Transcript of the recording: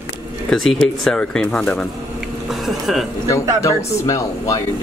Because he hates sour cream, huh, Devin? Don't smell while you're